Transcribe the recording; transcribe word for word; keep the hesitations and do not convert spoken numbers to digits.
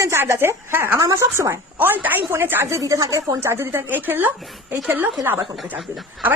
Charge আছে। হ্যাঁ, আমার মা সব সময় অল টাইম ফোনে চার্জে দিতে থাকে, ফোন চার্জে দিতে থাকে। এই খেললো, এই খেললো, খেলে আবার ফোনটাকে চার্জ দিল, আবার।